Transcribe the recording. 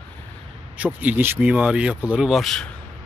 Çok ilginç mimari yapıları var.